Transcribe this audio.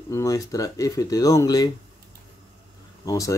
Nuestra FT Dongle. Vamos a